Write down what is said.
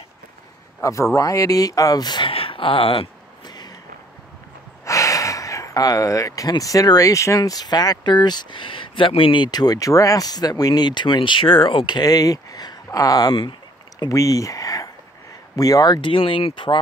A variety of considerations, factors that we need to address, that we need to ensure, okay, we are dealing